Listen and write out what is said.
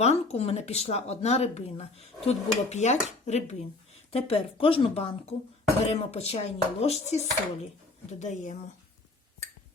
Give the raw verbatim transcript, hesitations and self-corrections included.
Банку в мене пішла одна рибина. Тут було п'ять рибин. Тепер в кожну банку беремо по чайній ложці солі, додаємо.